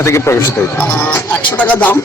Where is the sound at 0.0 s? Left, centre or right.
Left.